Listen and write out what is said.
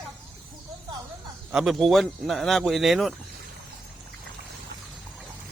เอาไปผูกไว้หน้ากูไอเนนู่น